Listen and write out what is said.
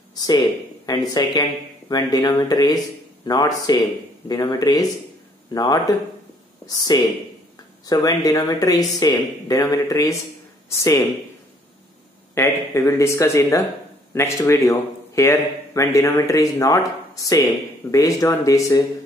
same, and second, when denominator is not same, denominator is not same. So when denominator is same, that we will discuss in the next video. Here when denominator is not same, based on this